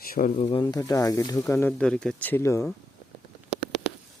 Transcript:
সর্বগন্ধাটা আগে ঢোকানোর দরকার ছিল।